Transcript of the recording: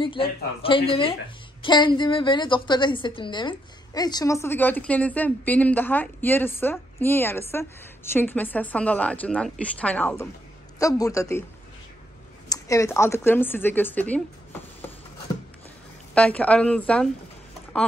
Kendimi böyle doktorda hissettim demin. Evet, şu masada gördüklerinizde benim daha yarısı. Niye yarısı? Çünkü mesela sandal ağacından 3 tane aldım. Da burada değil. Evet, aldıklarımı size göstereyim. Belki aranızdan.